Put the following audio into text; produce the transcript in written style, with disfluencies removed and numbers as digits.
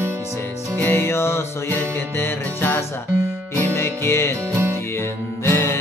Dices que yo soy el que te rechaza, dime quién te entiende.